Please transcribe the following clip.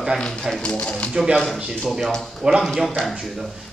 概念太多哦，我们就不要讲斜坐标，我让你用感觉的。